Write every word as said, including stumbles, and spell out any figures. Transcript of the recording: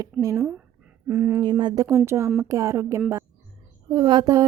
నేను ఈ మధ్య కొంచెం అమ్మకి ఆరోగ్యం బా వాతావరణం.